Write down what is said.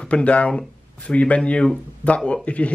Up and down through your menu. That if you